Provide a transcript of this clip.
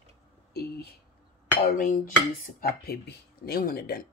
Iyi orange juice papa bi na ehu ne dɛn.